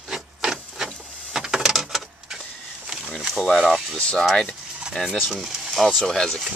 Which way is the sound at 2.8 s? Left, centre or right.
Centre.